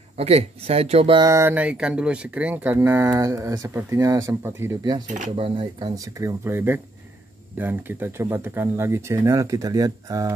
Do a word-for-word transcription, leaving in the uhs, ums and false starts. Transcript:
Oke, saya coba naikkan dulu screen karena eh, sepertinya sempat hidup ya. Saya coba naikkan screen playback dan kita coba tekan lagi channel, kita lihat uh,